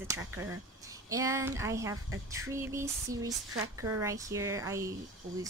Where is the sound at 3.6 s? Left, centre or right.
Right.